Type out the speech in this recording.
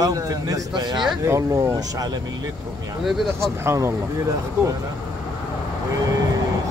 في النسبة يعني. الله. مش على ملتهم يعني. سبحان الله. خطوط.